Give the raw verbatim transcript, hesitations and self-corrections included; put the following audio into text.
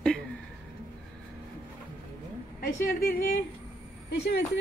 ഐഷു ഇങ്ങോട്ട് തിരിഞ്ഞ്. ഐഷു മെസ്സി.